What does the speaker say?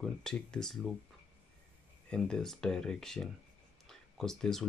Going to take this loop in this direction because this will